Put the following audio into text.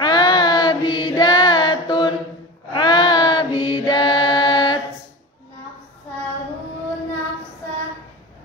Abidatun, abidat. Nafsahu nafsah.